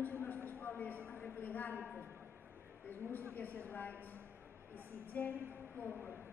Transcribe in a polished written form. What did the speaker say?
Els nostres pobles arreplegant les músiques, els balls, i si gent com